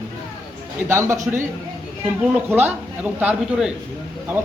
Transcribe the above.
এই দান বাক্সটি সম্পূর্ণ খোলা এবং তার ভিতরে।